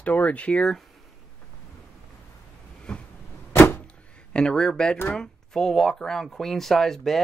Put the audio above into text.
Storage here. In the rear bedroom, full walk around queen size bed.